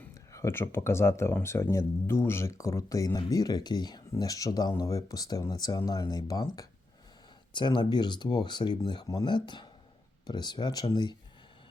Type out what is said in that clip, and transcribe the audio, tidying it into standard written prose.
Хочу показати вам сьогодні дуже крутий набір, який нещодавно випустив Національний банк. Це набір з двох срібних монет, присвячений